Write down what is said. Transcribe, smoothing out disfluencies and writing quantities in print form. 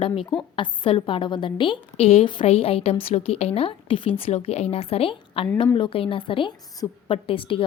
మీకు అస్సలు పాడవదండి. ఏ ఫ్రై ఐటమ్స్లోకి అయినా, టిఫిన్స్లోకి అయినా సరే, అన్నంలోకైనా సరే సూపర్ టేస్టీగా.